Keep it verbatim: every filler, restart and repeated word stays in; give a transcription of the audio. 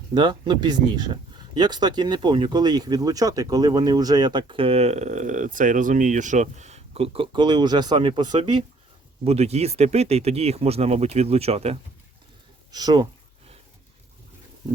Да? Ну, пізніше. Я, кстати, не пам'ятаю, коли їх відлучати, коли вони вже, я так е, цей розумію, що ко- ко- коли вже самі по собі будуть їсти, пити, і тоді їх можна, мабуть, відлучати. Що?